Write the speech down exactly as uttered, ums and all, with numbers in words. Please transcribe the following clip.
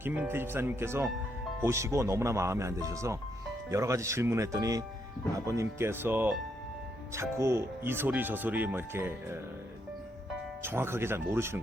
김민태 집사님께서 보시고 너무나 마음에 안 드셔서 여러 가지 질문했더니 아버님께서 자꾸 이 소리 저 소리 뭐 이렇게 정확하게 잘 모르시는.